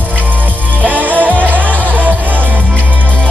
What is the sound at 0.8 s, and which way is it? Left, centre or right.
Music, right.